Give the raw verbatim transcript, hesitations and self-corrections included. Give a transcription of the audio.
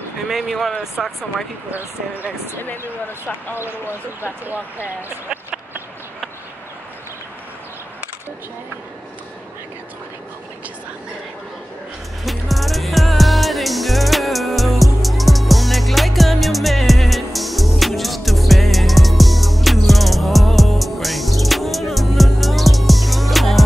It made me want to sock some white people that's standing next to me. It made me want to sock all of the ones who's about to walk past. I got twenty-four inches on that. Came out of hiding, girl. Don't act like I'm your man. You just a fan. You don't hold ring. No, no, no, no. Don't.